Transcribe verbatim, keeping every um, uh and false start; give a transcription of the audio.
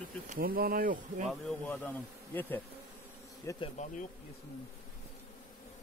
Onda ana yok. Balı yok o adamın. Yeter. Yeter, balı yok, yesin.